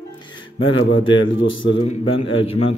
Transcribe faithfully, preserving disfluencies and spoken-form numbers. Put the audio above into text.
Merhaba değerli dostlarım, ben Ercüment.